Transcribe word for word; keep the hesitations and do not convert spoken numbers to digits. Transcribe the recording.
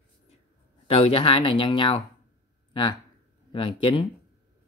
Trừ cho hai này nhân nhau à, bằng chín.